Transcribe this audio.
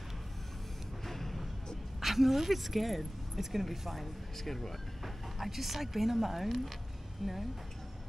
I'm a little bit scared. It's gonna be fine. Scared of what? I just like being on my own, you know?